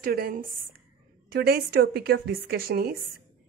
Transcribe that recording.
Students, today's topic of discussion is